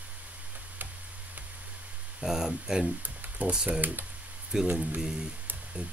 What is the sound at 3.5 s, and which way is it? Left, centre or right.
Speech, centre.